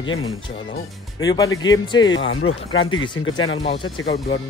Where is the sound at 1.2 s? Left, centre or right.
Centre.